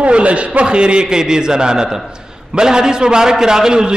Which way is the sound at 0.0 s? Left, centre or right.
Right.